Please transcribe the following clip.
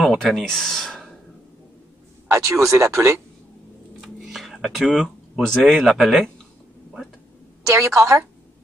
Au tennis. As-tu osé l'appeler? As-tu osé l'appeler? What? Dare you call her?